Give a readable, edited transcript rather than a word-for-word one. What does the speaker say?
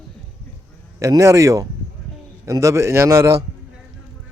എന്നെ അറിയോ? എന്താ ഞാനാരാ?